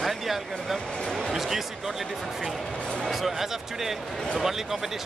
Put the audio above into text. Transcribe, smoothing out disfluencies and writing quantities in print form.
And the algorithm, which gives you totally different feeling. So as of today, the only competition